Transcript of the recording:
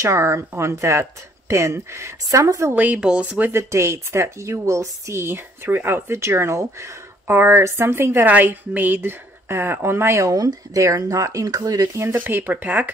Charm on that pin. Some of the labels with the dates that you will see throughout the journal are something that I made on my own. They are not included in the paper pack.